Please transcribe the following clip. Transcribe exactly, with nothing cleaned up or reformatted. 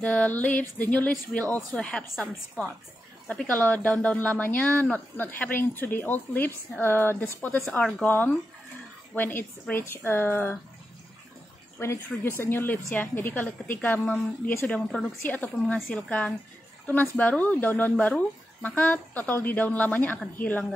The leaves, the new leaves will also have some spots. Tapi kalau daun-daun lamanya, not not happening to the old leaves, uh, the spots are gone when it's reach uh, when it produce a new leaves ya. Jadi kalau ketika dia sudah memproduksi ataupun menghasilkan tunas baru, daun-daun baru, maka totol di daun lamanya akan hilang.